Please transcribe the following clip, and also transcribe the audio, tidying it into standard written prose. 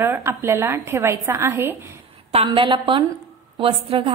आपल्याला ठेवायचा आहे. तांब्याला पण वस्त्र.